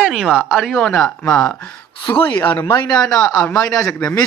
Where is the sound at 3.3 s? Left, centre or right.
Left.